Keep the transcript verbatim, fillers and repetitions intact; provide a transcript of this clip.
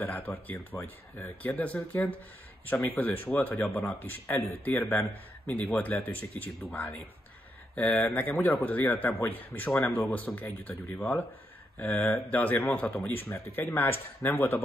Moderátorként vagy kérdezőként, és ami közös volt, hogy abban a kis előtérben mindig volt lehetőség kicsit dumálni. Nekem úgy alakult az életem, hogy mi soha nem dolgoztunk együtt a Gyurival, de azért mondhatom, hogy ismertük egymást, nem volt a